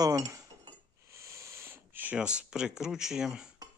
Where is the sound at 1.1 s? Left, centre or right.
Right.